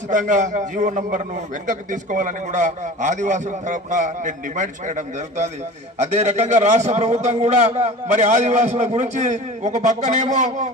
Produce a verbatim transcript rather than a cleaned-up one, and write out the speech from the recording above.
ఖచ్చితంగా GO number ను వెనకకు తీసుకోవాలని కూడా ఆదివాసుల తరపున నేను డిమాండ్ చేయడం జరుగుతుంది. అదే రకంగా రాష్ట్ర ప్రభుత్వం కూడా మరి ఆదివాసుల గురించి ఒక పక్కనేమో.